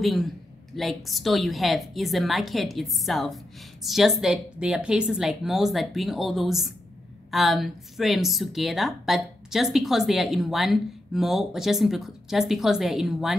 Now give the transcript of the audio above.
Like store you have is a market itself. It's just that there are places like malls that bring all those frames together, but just because they are in one mall or just because they are in one